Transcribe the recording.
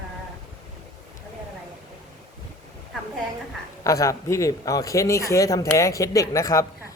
เขาเรียกอะไรอะทำแท้งอะค่ะ อ่ะครับพี่กฤษอ๋อเคสนี้เคสทำแท้งเคสเด็กนะครับ ค่ะ